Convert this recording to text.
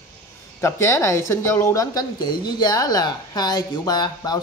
Cặp ché này xin giao lưu đến các anh chị với giá là 2,3 triệu bao.